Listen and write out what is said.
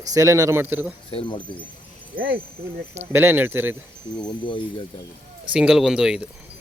Sale ಏನಾರು ಮಾಡ್ತಿರೋದು? Sale ಮಾಡ್ತೀವಿ. ಬೆಲೆ ಏನು ಹೇಳ್ತೀರಾ ಇದು? ಇದು 1.5 ಹೇಳ್ತಾ ಇದ್ದೀವಿ. ಸಿಂಗಲ್ 1.5.